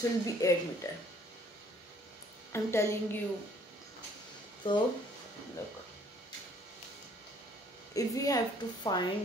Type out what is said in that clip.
Will be 8 meter. I'm telling you. So look, if we have to find